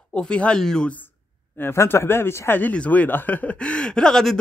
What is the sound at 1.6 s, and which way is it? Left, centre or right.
Speech, left.